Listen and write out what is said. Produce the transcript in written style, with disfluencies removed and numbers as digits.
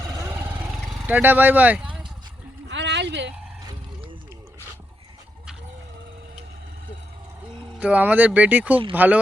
Tata, bye bye. আর আসবে। তো আমাদের বেটি খুব ভালো।